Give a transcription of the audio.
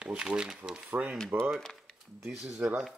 Was waiting for a frame, but this is the last